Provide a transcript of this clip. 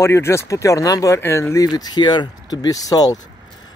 Or you just put your number and leave it here to be sold.